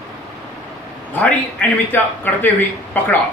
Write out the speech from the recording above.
भारी अनियमितता करते हुए पकड़ा।